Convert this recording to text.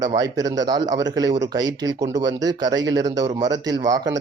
வாய்ப்பிருந்ததால் அவர்களை ஒரு கயிற்றில் கொண்டு வந்து கரையில் இருந்த ஒரு மரத்தில் வாகன.